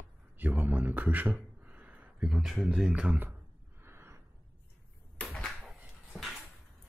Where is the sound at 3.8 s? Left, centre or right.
Right.